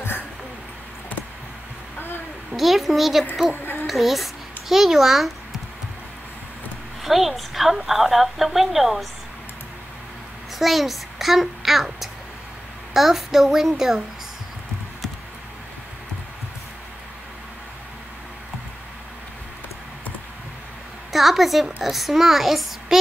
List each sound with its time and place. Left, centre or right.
2.0 s a sound: left
2.5 s a woman's voice: centre
7.0 s a woman's voice: centre
10.6 s a child's voice: centre
21.1 s a woman's voice: centre